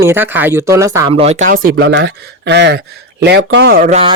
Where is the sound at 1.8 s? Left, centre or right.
Right.